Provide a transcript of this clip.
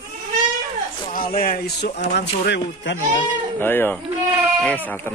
Soalnya isuk awan sore udan ya. Ayo. Salten.